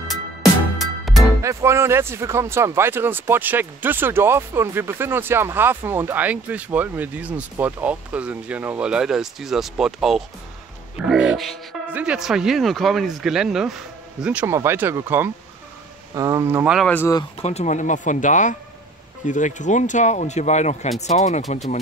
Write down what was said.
Hey Freunde und herzlich willkommen zu einem weiteren Spot-Check Düsseldorf. Und wir befinden uns hier am Hafen und eigentlich wollten wir diesen Spot auch präsentieren, aber leider ist dieser Spot auch lost. Wir sind jetzt zwar hier hingekommen in dieses Gelände, wir sind schon mal weitergekommen. Normalerweise konnte man immer von da hier direkt runter und hier war ja noch kein Zaun, dann konnte man